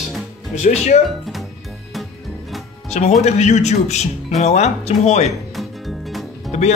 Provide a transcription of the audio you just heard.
Mijn zusje. Zeg maar hoi tegen de YouTubes. Noah, zeg maar hoi. Daar ben je.